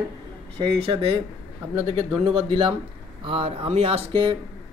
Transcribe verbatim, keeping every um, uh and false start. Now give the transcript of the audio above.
সেই হিসাবে আপনাদেরকে ধন্যবাদ দিলাম। আর আমি আজকে।